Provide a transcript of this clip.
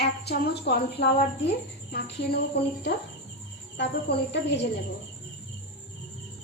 1 চামচ কর্নফ্লাওয়ার দিয়ে মাখিয়ে নেবো পনিরটা। তারপর পনিরটা ভেজে নেব।